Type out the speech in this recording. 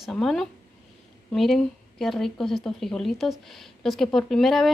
A mano. Miren qué ricos estos frijolitos. Los que por primera vez